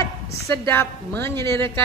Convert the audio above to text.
Sedap, menyelerakan.